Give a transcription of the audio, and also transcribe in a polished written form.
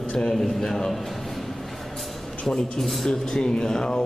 Time is now 22:15.